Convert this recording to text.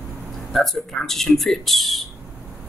That's your transition fit.